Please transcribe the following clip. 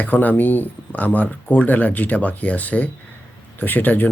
এখন আমি আমার কোল্ড অ্যালার্জিটা বাকি আছে, তো সেটার জন্য।